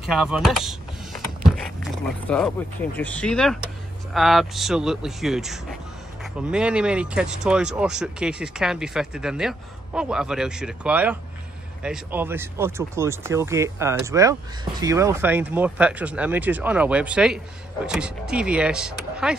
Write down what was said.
Cavernous. Just lift that up, we can just see there. It's absolutely huge. For many, many kids' toys or suitcases can be fitted in there, or whatever else you require. It's obvious auto-closed tailgate as well. So you will find more pictures and images on our website, which is tvs-